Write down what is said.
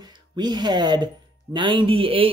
We had 98